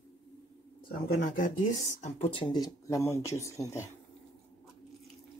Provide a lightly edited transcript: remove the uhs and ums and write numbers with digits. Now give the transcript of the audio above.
So I'm gonna get this and put in the lemon juice in there.